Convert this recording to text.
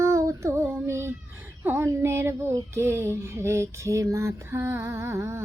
তুমি অন্যের বুকে রেখে মাথা।